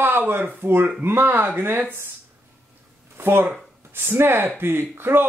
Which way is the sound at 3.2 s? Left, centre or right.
Right.